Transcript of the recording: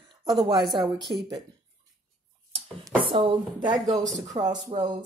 Otherwise, I would keep it. So that goes to Crossroads.